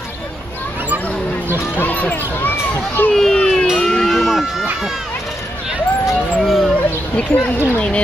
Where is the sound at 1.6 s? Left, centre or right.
Left.